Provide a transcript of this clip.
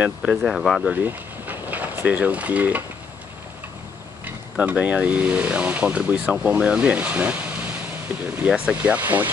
Preservado ali, seja o que também aí é uma contribuição com o meio ambiente, né? E essa aqui é a ponte.